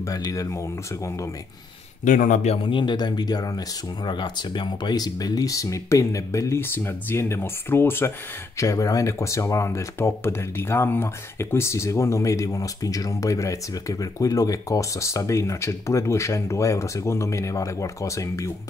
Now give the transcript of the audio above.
Belli del mondo, secondo me. Noi non abbiamo niente da invidiare a nessuno, ragazzi, abbiamo paesi bellissimi, penne bellissime, aziende mostruose, cioè veramente qua stiamo parlando del top di gamma, e questi secondo me devono spingere un po' i prezzi, perché per quello che costa sta penna, cioè pure 200 euro, secondo me ne vale qualcosa in più.